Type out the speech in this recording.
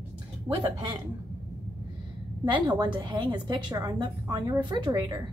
With a pen. Then he'll want to hang his picture on your refrigerator.